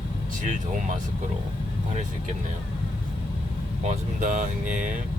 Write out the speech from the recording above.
질 좋은 마스크로 다닐 수 있겠네요. 고맙습니다, 형님.